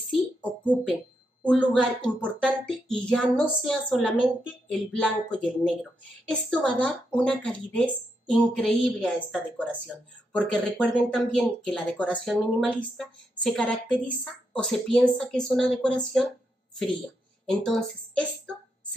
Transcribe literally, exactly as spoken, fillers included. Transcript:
Sí ocupen un lugar importante y ya no sea solamente el blanco y el negro. Esto va a dar una calidez increíble a esta decoración, porque recuerden también que la decoración minimalista se caracteriza o se piensa que es una decoración fría. Entonces, esto